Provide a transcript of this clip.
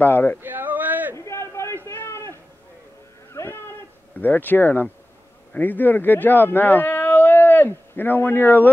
About it. Yeah, Owen. You got it, buddy. Stay on it. Stay on it. They're cheering him. And he's doing a good job now. Yeah, Owen. You know, when you're a little